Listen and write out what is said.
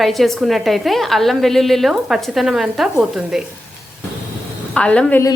Fry చేసుకున్నట్టయితే అల్లం వెల్లుల్లిలో పచ్చితనం అంతా పోతుంది. అల్లం వెల్లుల్లి.